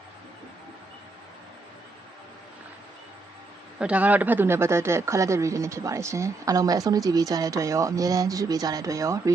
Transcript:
တော့ဒါကတော့တစ်ဖက်သူနဲ့ပတ်သက်တဲ့ collective reading ဖြစ်ပါတယ်ရှင်။အားလုံးပဲအဆုံးထိကြည့်ပေးကြတဲ့အတွက်ရောအမြဲတမ်းကြည့်ရှုပေးကြတဲ့အတွက်ရော။